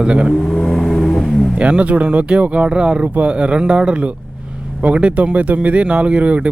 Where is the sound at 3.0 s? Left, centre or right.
Right.